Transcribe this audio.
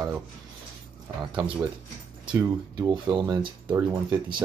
Comes with two dual filament 3157